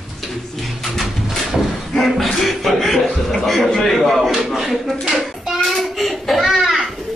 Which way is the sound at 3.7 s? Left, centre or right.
Centre.